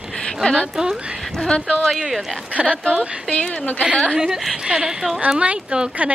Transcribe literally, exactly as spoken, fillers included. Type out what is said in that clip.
甘党？甘党は言うよね。辛党っていうのかな。辛党。甘いと辛